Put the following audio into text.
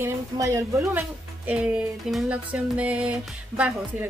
Tienen mayor volumen, tienen la opción de bajo. Si les